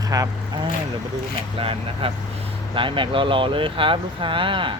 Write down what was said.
ครับ เดี๋ยวมาดูแม็กลานนะครับ ลายแม็กหล่อๆเลยครับ ลูกค้า